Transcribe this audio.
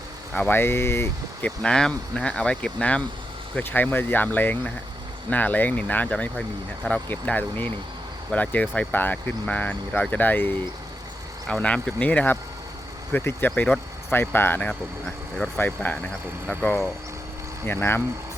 เอาไว้เก็บน้ำนะฮะเอาไว้เก็บน้ำเพื่อใช้เมื่อยามแล้งนะฮะหน้าแล้งนี่น้ำจะไม่ค่อยมีนะถ้าเราเก็บได้ตรงนี้นี่ เวลาเจอไฟป่าขึ้นมานี่เราจะได้ เอาน้ำจุดนี้นะครับ เพื่อที่จะไปรดไฟป่านะครับผมอ่ะไปรดไฟป่านะครับผมแล้วก็ เนี่ยน้ำ